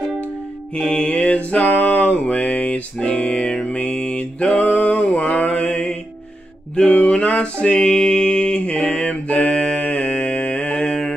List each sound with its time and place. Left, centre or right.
0.7 s music: centre
1.1 s music: left
1.6 s music: left
3.4 s mantra: centre
6.9 s a sound: left
7.6 s mantra: centre